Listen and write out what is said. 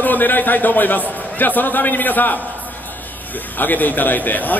を狙いたいと思います。じゃあそのために皆さん上げていただいて。